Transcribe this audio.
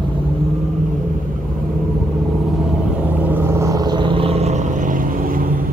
(no speech)